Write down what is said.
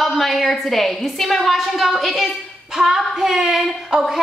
Love my hair today. You see my wash and go? It is poppin', okay?